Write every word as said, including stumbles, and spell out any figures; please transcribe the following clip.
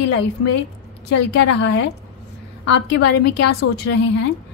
Life में चल क्या रहा है, आपके बारे में क्या सोच रहे हैं।